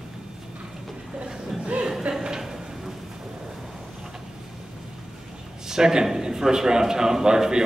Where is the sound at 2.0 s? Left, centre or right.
Right.